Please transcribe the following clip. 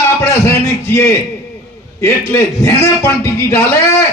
આપણે સૈનિક છીએ. એટલે જેને પણ ટિકિટ આલે.